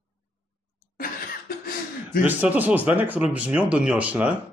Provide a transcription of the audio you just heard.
Wiesz co, to są zdania, które brzmią doniośle.